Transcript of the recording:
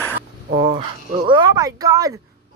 Oh my God!